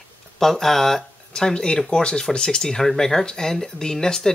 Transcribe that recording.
But times 8, of course, is for the 1600 megahertz, and the nested